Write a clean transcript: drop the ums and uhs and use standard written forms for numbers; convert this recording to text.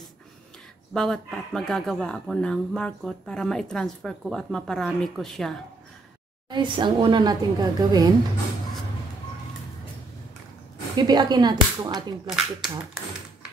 Bawat pot magagawa ako ng marcot para ma-transfer ko at maparami ko siya. Guys, ang una natin gagawin, bibiakin natin itong ating plastic cup.